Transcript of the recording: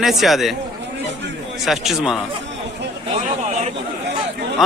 Neçədir? 8 manat.